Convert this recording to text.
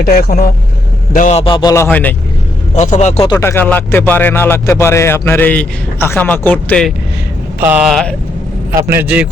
এটা এখনও দেওয়া বা বলা হয় নাই। অথবা কত টাকা লাগতে পারে না লাগতে পারে আপনার এই আকামা করতে, বা আপনার যে